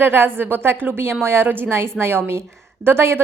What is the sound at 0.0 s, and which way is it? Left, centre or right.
A woman's voice, right.